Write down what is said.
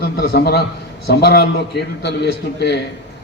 స్వతంత్ర సంబరాల్లో కేరింతలు వేస్తుంటే.